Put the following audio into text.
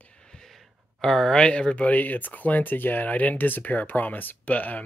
All right, everybody, it's Clint again. I didn't disappear, I promise. But